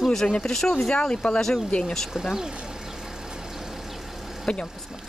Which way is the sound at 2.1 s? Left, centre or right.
Centre.